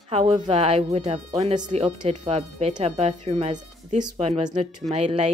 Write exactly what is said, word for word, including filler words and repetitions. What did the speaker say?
However, I would have honestly opted for a better bathroom, as this one was not to my liking.